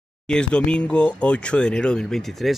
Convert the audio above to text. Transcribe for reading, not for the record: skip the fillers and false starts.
Y es domingo 8 de enero de 2023.